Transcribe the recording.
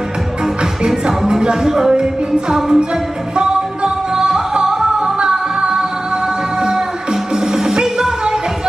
便沉淪去，便沉醉，放過我好嗎？別過對你。